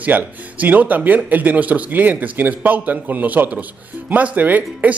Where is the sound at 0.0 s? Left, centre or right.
Right.